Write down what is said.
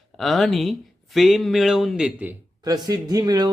आणि फेम मिळवून देते, प्रसिद्धी मिळवून.